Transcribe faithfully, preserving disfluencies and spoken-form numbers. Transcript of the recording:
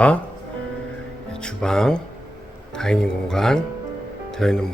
주방, 다이닝 공간 되어 있는.